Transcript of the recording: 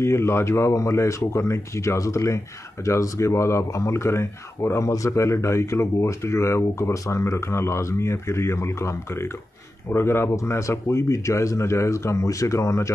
ये लाजवाब अमल है, इसको करने की इजाज़त लें। इजाज़त के बाद आप अमल करें और अमल से पहले 2.5 किलो गोश्त जो है वो कब्रिस्तान में रखना लाजमी है, फिर ये अमल काम करेगा। और अगर आप अपना ऐसा कोई भी जायज़ नाजायज़ काम मुझसे करवाना चाहते